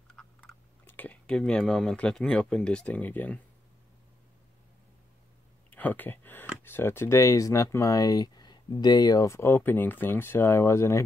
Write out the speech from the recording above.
Okay, give me a moment, let me open this thing again. Okay, so today is not my day of opening things, so I wasn't